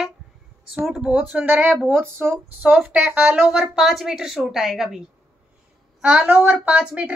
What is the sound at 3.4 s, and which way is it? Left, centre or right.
A woman's voice, centre.